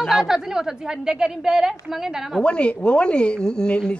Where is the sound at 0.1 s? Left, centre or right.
Centre.